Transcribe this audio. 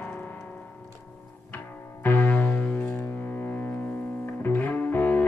(no speech)